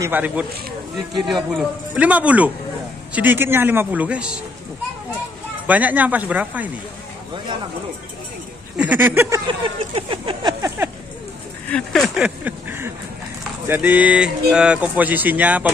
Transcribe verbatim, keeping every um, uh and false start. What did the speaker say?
Pak Ribut? Sedikit lima puluh. lima puluh? Sedikitnya lima puluh, guys. Banyaknya pas berapa ini? Banyak enam puluh. Jadi eh, komposisinya.